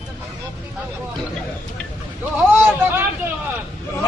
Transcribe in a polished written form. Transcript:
జోహార్.